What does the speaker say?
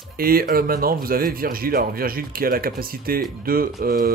Et maintenant vous avez Virgile. Alors Virgile qui a la capacité de